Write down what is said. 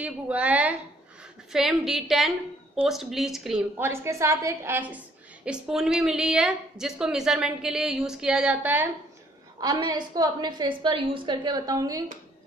हुआ है fame D10 post bleach cream और इसके साथ एक स्पून भी मिली है जिसको मेजरमेंट के लिए यूज़ किया जाता है। अब मैं इसको अपने फेस पर यूज़ करके बताऊंगी।